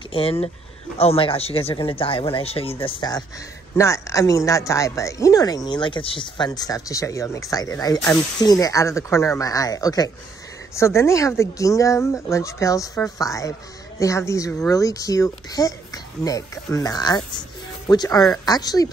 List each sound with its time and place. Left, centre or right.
0.1 s speech: left